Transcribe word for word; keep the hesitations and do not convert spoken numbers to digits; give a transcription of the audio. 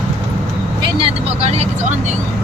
Cái nhà thì bỏ gari ki cho an ding.